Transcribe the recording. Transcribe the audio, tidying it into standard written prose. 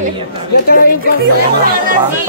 Yo te doy un consejo.